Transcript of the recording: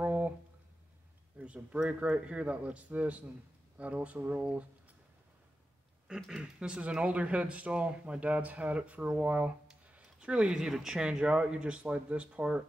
Roll. There's a brake right here that lets this, and that also rolls. This is an older headstall. My dad's had it for a while. It's really easy to change out. You just slide this part